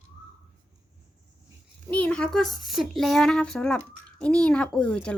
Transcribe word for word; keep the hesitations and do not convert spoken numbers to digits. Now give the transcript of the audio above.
นี่นะครับก็เสร็จแล้วนะครับสำหรับไอ้นี่นะครับโอ้ยจะ